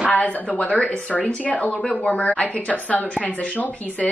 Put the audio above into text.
As the weather is starting to get a little bit warmer, I picked up some transitional pieces.